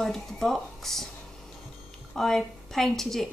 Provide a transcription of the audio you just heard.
Side of the box, I painted it.